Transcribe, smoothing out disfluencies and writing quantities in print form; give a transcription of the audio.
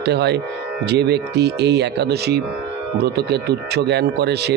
হয়। যে ব্যক্তি এই একাদশী ব্রতকে তুচ্ছ জ্ঞান করে সে